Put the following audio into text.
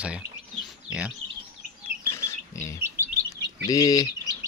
Saya ya. Nih. Jadi.